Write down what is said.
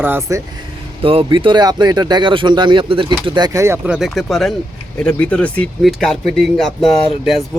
আছে। তো ভিতরে আপনার এটা ডেকোরেশনটা আমি আপনাদেরকে একটু দেখাই, আপনারা দেখতে পারেন। এটা ভিতরে seat meet carpeting, আপনার ড্যাশবোর্ড।